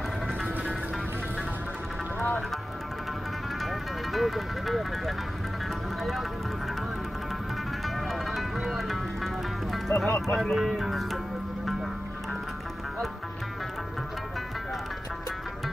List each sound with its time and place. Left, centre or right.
2.1 s music: left
3.6 s speech: centre
7.8 s music: centre
10.2 s speech: centre